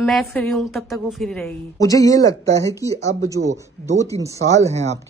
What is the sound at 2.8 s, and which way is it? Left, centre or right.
Speech, right.